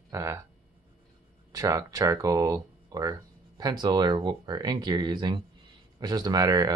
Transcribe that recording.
chalk, charcoal, or pencil or ink you're using. It's just a matter